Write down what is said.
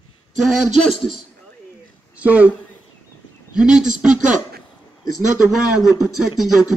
To have justice. So you need to speak up. There's nothing wrong with protecting your community.